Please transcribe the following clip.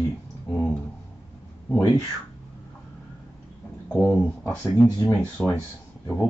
Um eixo com as seguintes dimensões. Eu vou